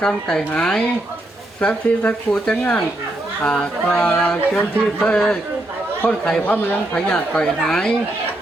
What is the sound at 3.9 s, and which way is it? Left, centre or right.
Speech, left.